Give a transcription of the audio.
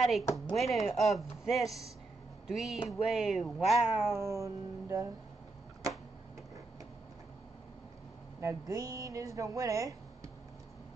Winner of this three-way round. Now green is the winner.